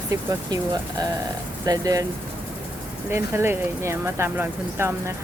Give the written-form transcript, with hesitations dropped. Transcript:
10 กว่าคิวอะแต่เดิน เล่นซะเลยเนี่ยมาตามรอยคุณต้อมนะคะ